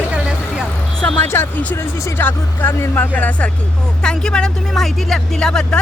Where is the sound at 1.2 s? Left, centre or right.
Left.